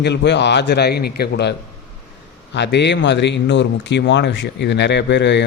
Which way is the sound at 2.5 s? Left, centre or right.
Left.